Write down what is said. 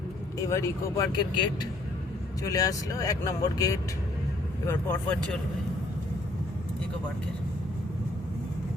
এবার ইকো পার্কের গেট চলে আসলো, 1 নম্বর গেট। এবার পরপর চলবে ইকো পার্কের।